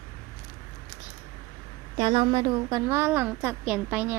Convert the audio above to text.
เดี๋ยวเรามาดูกันว่าหลังจากเปลี่ยนไปเนี่ย